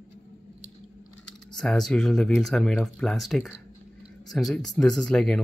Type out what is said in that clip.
So as usual, the wheels are made of plastic. Since this is like,